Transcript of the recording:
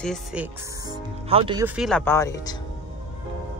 C6. How do you feel about it?